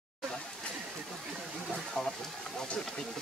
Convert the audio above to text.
ថត។